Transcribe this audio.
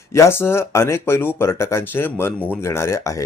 यासह अनेक पैलू पर्यटकांचे मन मोहून घेणारे आहेत.